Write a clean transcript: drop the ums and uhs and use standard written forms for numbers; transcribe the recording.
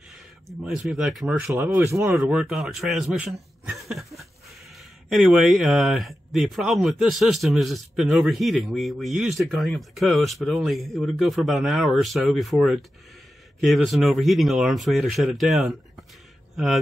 Reminds me of that commercial. I've always wanted to work on a transmission. Anyway, the problem with this system is it's been overheating. We used it going up the coast, but only it would go for about an hour or so before it gave us an overheating alarm, so we had to shut it down.